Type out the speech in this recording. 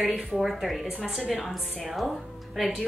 $34.30. This must have been on sale, but I do